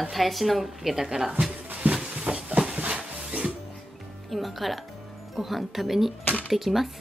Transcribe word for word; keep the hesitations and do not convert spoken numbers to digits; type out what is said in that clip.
耐えしのげたから、ちょっと今からご飯食べに行ってきます。